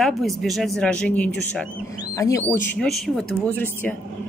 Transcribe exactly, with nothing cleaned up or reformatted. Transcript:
Дабы избежать заражения индюшат. Они очень-очень в этом возрасте.